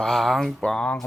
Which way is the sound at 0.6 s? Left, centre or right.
Centre.